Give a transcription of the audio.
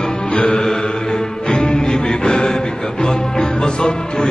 مولاي إني ببابك قد بسطت.